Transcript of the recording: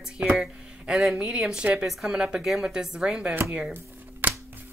Here. And then mediumship is coming up again with this rainbow here.